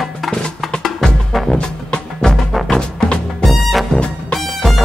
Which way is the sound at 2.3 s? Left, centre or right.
Centre.